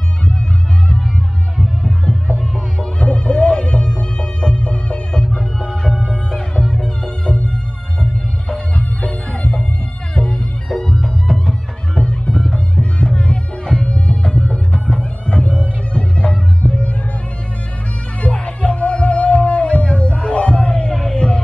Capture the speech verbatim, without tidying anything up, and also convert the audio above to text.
Wah, ngono lho.